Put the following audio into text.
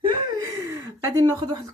غادي ناخذ واحد.